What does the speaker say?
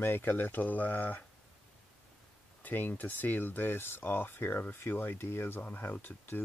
Make a little thing to seal this off here. I have a few ideas on how to do